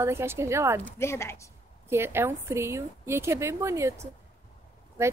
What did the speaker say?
Aqui acho que é gelado. Verdade. Porque é um frio e aqui é bem bonito. Vai.